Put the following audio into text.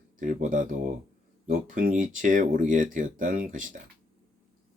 들보다도 높은 위치에 오르게 되었던 것이다.